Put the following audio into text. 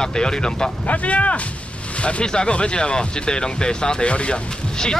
六块予你200。来边啊！来披萨阁有欲食无？一块、两块、三块予你啊，四。